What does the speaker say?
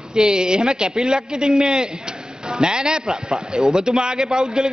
එහෙම කැපිල්ලක් ඉතින් මේ නෑ නෑ, ඔබතුමාගේ පෞද්ගලික.